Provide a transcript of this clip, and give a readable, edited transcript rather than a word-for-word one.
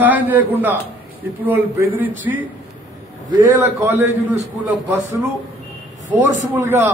సహాయం చేయకుండా ఇప్పుడు వాళ్ళు బెదిరించి వేల కాలేజీలు, స్కూళ్ళ బస్సులు ఫోర్స్ఫుల్ గా.